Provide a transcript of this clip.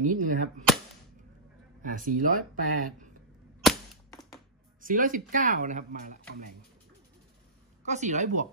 นิดนึงนะครับ 408 419 นะครับ มาละความแรง ก็ 400 บวก